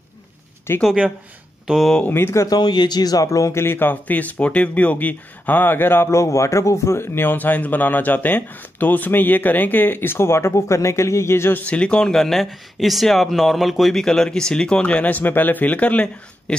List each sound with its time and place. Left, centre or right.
0.7 s a man's voice: left
1.7 s speech: centre
2.0 s speech: left
2.4 s speech: left
3.5 s speech: left
6.1 s a man's voice: left
11.6 s speech: left